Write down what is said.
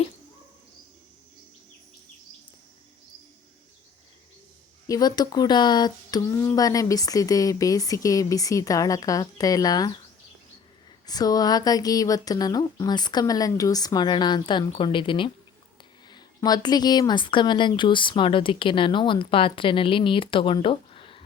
ಇವತ್ತು ಕೂಡ ತುಂಬಾ ಬಿಸಿಲಿದೆ, ಬೇಸಿಗೆ ಬಿಸಿ ತಾಳಕ್ಕಾಗ್ತಾಯಿಲ್ಲ. ಸೊ ಹಾಗಾಗಿ ಇವತ್ತು ನಾನು ಮಸ್ಕಮೆಲನ್ ಜ್ಯೂಸ್ ಮಾಡೋಣ ಅಂತ ಅಂದ್ಕೊಂಡಿದ್ದೀನಿ. ಮೊದಲಿಗೆ ಮಸ್ಕಮೆಲನ್ ಜ್ಯೂಸ್ ಮಾಡೋದಕ್ಕೆ ನಾನು ಒಂದು ಪಾತ್ರೆಯಲ್ಲಿ ನೀರು ತಗೊಂಡು.